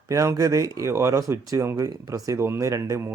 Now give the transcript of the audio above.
പിന്നെ നമുക്കിത് ഈ ഓരോ സ്വിച്ച് നമുക്ക് പ്രസ് ചെയ്ത് 1 2 3.